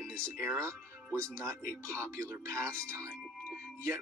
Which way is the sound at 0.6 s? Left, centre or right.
Right.